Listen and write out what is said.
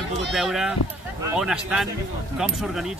Pogut veure on estan, com s'organitzen.